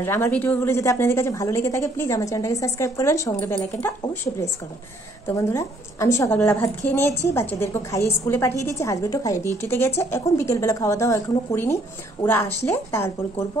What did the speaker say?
আমার ভিডিওগুলো যদি আপনাদের কাছে ভালো লেগে থাকে প্লিজ আমার চ্যানেলটাকে সাবস্ক্রাইব করবেন, সঙ্গে বেল আইকনটা অবশ্যই প্রেস করবেন। তো বন্ধুরা, আমি সকালবেলা ভাত খেয়ে নিয়েছি, বাচ্চাদেরকে খাইয়ে স্কুলে পাঠিয়ে দিয়েছি, হাজবেন্ডও খাইয়ে ডিউটিতে গেছে। এখন বিকেলবেলা খাওয়া দাওয়া এখনও করিনি, ওরা আসলে তারপর করবো।